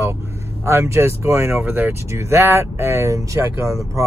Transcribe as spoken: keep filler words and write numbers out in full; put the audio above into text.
I'm just going over there to do that and check on the progress.